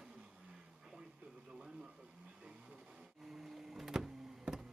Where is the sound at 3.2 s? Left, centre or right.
Centre.